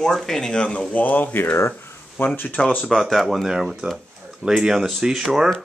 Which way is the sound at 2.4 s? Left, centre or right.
Left.